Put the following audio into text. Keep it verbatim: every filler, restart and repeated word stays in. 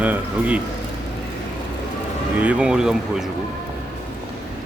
네, 여기 여기 일본 거리도 한번 보여주고.